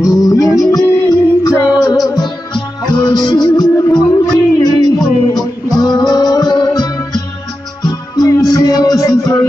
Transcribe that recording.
不愿意走，可是不停回头。你消失在。